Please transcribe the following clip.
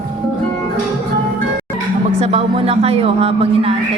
Magsabaw muna kayo habang inaantay.